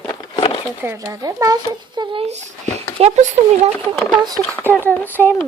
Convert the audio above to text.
Stickerları. Ben stickerları yapıştırmayacağım çünkü ben stickerları sevmiyorum.